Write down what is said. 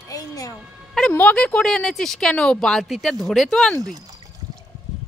এই নাও। আরে মগে করে এনেছিস কেন? বালতিটা ধরে তো আনবি।